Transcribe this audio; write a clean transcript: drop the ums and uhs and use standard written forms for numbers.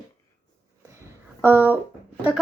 Така.